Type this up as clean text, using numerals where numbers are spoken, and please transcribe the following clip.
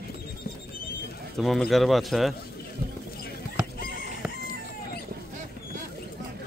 Tu mamy garbacze.